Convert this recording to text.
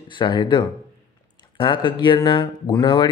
શાહેદ. આંક 11ના ગુનાવાળી.